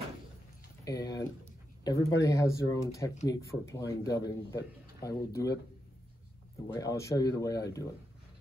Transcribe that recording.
And everybody has their own technique for applying dubbing, but I will do it the way, I'll show you the way I do it.